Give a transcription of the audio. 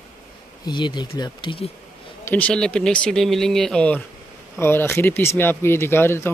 ये देख लें आप, ठीक है। तो इंशाल्लाह फिर नेक्स्ट वीडियो मिलेंगे। और आखिरी पीस में आपको ये दिखा देता हूँ।